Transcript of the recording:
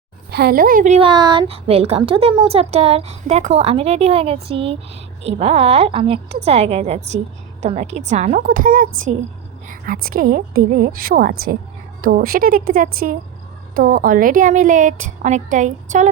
Hello everyone, welcome to the Mou chapter. দেখো, আমি ready হয়ে গেছি। এবার আমি একটা জায়গায় যাচ্ছি। তোমরা কি জানো কোথায় যাচ্ছি? আজকে দেবের শো আছে, তো সেটাই দেখতে যাচ্ছি। তো অলরেডি আমি লেট অনেকটাই। চলো।